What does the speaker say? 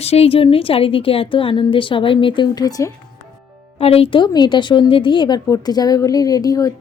সেই জন্যই চারিদিকে এত আনন্দে সবাই মেতে উঠেছে। আর এই তো মেয়েটা সন্ধে দিয়ে এবার পড়তে যাবে বলে রেডি হচ্ছে।